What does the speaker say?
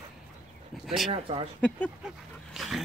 Straighten her out, Saj.